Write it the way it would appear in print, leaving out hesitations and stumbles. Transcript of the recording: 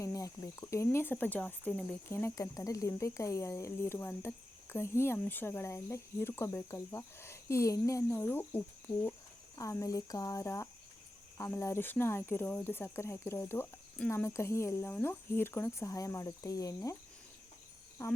ಎಣ್ಣೆ ಹಾಕಬೇಕು. ಎಣ್ಣೆ ಸ್ವಲ್ಪ ಜಾಸ್ತಿಯೇ ಬೇಕು. ಏನಕ್ಕಂತಂದರೆ ಲಿಂಬೆಕಾಯಿಯಲ್ಲಿರುವಂಥ ಕಹಿ ಅಂಶಗಳೆಲ್ಲ ಹೀರ್ಕೋಬೇಕಲ್ವ. ಈ ಎಣ್ಣೆ ಅನ್ನೋದು ಉಪ್ಪು, ಆಮೇಲೆ ಖಾರ, ಆಮೇಲೆ ಅರಿಶಿನ ಹಾಕಿರೋದು, ಸಕ್ಕರೆ ಹಾಕಿರೋದು, ಆಮೇಲೆ ಕಹಿ ಎಲ್ಲವನ್ನು ಹೀರ್ಕೊಳಕ್ಕೆ ಸಹಾಯ ಮಾಡುತ್ತೆ ಈ ಎಣ್ಣೆ.